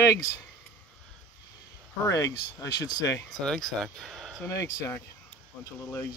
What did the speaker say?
Eggs. Her eggs, I should say. It's an egg sac. It's an egg sac. Bunch of little eggs.